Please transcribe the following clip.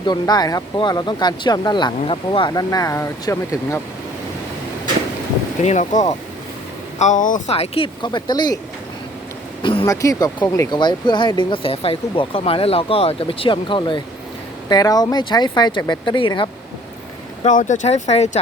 ยนต์ได้นะครับ เพราะว่าเราต้องการเชื่อมด้านหลังครับ เพราะว่าด้านหน้าเชื่อมไม่ถึงครับ ทีนี้เราก็ เอาสายคีบของแบตเตอรี่ มาคีบกับโครงเหล็กเอาไว้ เพื่อให้ดึงกระแสไฟคู่บวกเข้ามาแล้วเราก็จะไปเชื่อมเข้าเลย แต่เราไม่ใช้ไฟจากแบตเตอรี่นะครับ เราจะใช้ไฟจาก